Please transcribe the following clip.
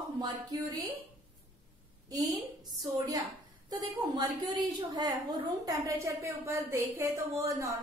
Mercury in sodium. तो देखो mercury जो है वो रूम टेम्परेचर पे ऊपर देखे तो वो